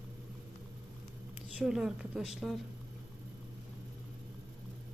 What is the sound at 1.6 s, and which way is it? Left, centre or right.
Speech, centre.